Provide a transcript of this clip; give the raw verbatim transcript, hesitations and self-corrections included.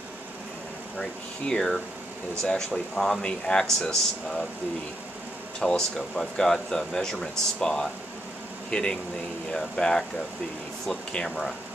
And right here is actually on the axis of the telescope. I've got the measurement spot hitting the uh, back of the flip camera.